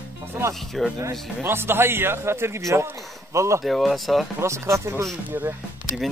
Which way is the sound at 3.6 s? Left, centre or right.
Centre.